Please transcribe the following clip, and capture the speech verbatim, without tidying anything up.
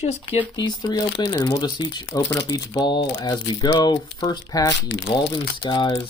Just get these three open, and we'll just each open up each ball as we go. First pack, Evolving Skies.